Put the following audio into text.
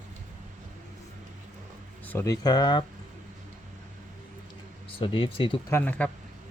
สวัสดีครับ สวัสดี FC ทุกท่านนะครับ